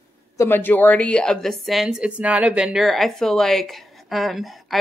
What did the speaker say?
the majority of the scents. It's not a vendor I feel like I